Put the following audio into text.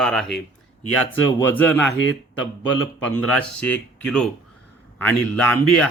आहे. याचं वजन आहे तब्बल 1500 किलो आणि लांबी.